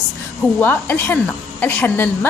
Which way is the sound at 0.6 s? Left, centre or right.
Left.